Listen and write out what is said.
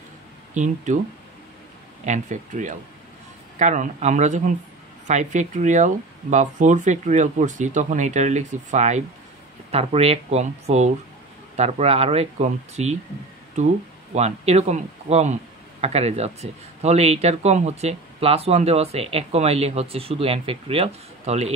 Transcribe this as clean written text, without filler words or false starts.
Into N factorial. কারণ আমরা যখন 5 ফ্যাক্টোরিয়াল বা 4 ফ্যাক্টোরিয়াল পড়ছি, তখন এইটারে লিখছি 5, তারপরে এক কম 4, তারপরে আরও এক কম 3, 2, 1, এরকম কম আকারে যাচ্ছে। তাহলে এইটার কম হচ্ছে +1 দেওয়া আছে, এক কমাইলে হচ্ছে শুধু এন ফ্যাক্টোরিয়াল। তাহলে।